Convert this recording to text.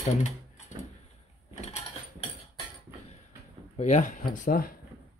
But yeah, that's that.